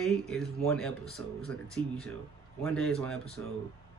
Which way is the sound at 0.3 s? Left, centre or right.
Centre.